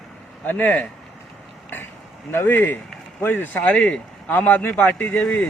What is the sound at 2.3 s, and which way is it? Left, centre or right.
Speech, left.